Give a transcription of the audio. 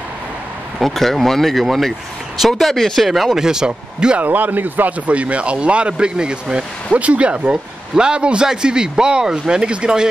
Okay, my nigga, my nigga. So with that being said, man, I want to hear something. You got a lot of niggas vouching for you, man. A lot of big niggas, man. What you got, bro? Live on Zach TV, bars, man. Niggas get on here.